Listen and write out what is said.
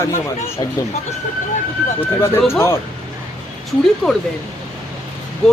স্থানীয় মানুষ। একদম। প্রতিবাদের ঝড়। চুরি করবেন।